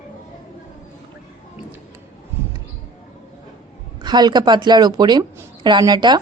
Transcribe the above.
হালকা পাতলার ওপরে রান্নাটা।